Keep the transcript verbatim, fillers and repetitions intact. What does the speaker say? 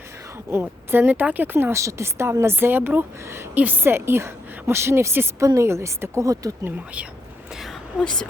От, це не так, як в нас, що ти став на зебру і все, і машини всі спинились. Такого тут немає. Ось.